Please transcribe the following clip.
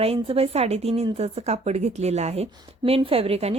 Inch by 3.5 इंचाचं कापड घेतलेलं आहे मेन फॅब्रिक आणि.